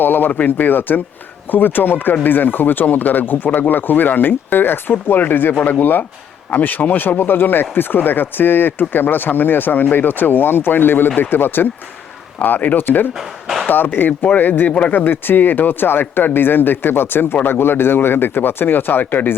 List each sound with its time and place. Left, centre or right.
0.0 s speech: left
12.4 s speech: left
13.1 s a sound: centre
13.7 s speech: left